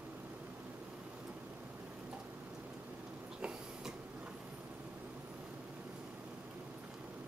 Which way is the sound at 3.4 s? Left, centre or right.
Centre.